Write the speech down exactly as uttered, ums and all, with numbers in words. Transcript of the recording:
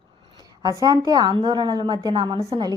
అశాంతి ఆందోళనల మధ్య నా మనసు నలి.